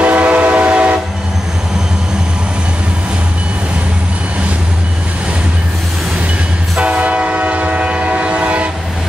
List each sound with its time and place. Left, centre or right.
0.0 s train: right
6.8 s train: right